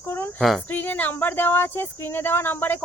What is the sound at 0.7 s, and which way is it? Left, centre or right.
Speech, left.